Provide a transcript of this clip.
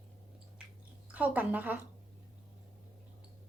เข้ากันนะคะ